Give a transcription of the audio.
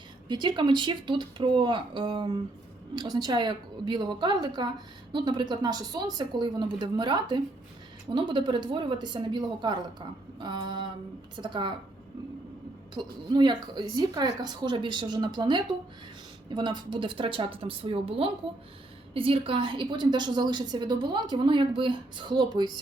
П'ятірка мечів тут означає білого карлика. Ну, от, наприклад, наше сонце, коли воно буде вмирати, воно буде перетворюватися на білого карлика. Це така, ну, як зірка, яка схожа більше вже на планету. Вона буде втрачати там свою оболонку, зірка, і потім те, що залишиться від оболонки, воно якби схлопується.